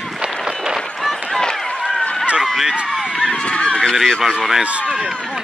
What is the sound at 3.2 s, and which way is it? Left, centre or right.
Run, left.